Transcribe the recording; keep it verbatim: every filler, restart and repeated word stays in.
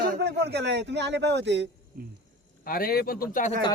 Phone केलाय, तुम्ही आले पाहिजे होते. अरे पण तुमचं असं.